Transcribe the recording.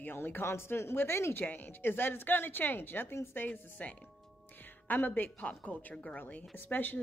The only constant with any change is that it's gonna change. Nothing stays the same. I'm a big pop culture girly, especially.